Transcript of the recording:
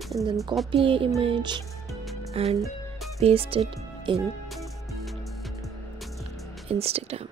And then copy image and paste it in Instagram.